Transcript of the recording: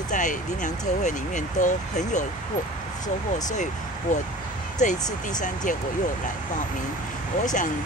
在灵粮特会里面都很有收获，所以我这一次第三届我又来报名。我想。